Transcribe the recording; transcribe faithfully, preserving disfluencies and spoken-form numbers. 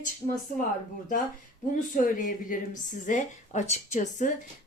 Çıkması var burada. Bunu söyleyebilirim size açıkçası.